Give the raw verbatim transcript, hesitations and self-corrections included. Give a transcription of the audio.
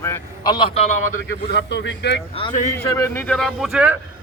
আল্লাহ তাআলা আমাদেরকে বোঝার তৌফিক দেখ। সেই হিসেবে নিজেরা বুঝে।